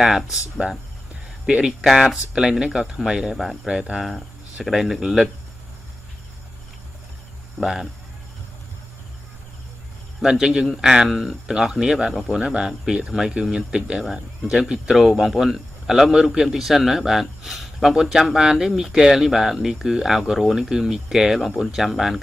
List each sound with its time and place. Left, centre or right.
0.0 s a man's voice: centre
1.7 s a man's voice: centre
4.6 s a man's voice: centre
7.6 s a man's voice: centre
10.2 s a man's voice: centre